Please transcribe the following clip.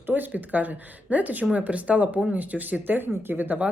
Хтось підкаже. Знаєте, чому я перестала повністю всі техніки видавати?